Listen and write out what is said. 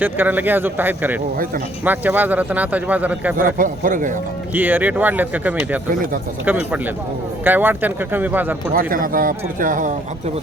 शेतकऱ्याला घ्या जोगता आहेत का रेट? हो, आहेत ना. मागच्या बाजारात आणि आताच्या बाजारात काय फरक? जरा फरक आहे आता. ही रेट वाढल्यात का कमी आहेत आता? कमी आहेत आता सध्या. कमी पडल्यात. हो. काय वाढत्यान का कमी बाजार पुढचे? वाटते ना, आता पुढच्या हप्त्यापासून.